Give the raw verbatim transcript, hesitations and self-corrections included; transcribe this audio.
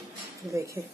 देखिए।